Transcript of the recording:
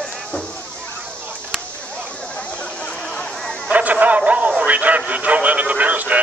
That's a foul ball. Return to Joe Lynn at the Beer Stand.